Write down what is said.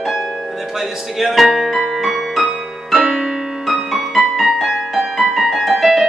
And then play this together.